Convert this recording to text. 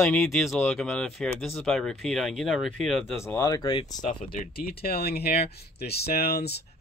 Neat diesel locomotive here. This is by Rapido, and you know Rapido does a lot of great stuff with their detailing here, their sounds.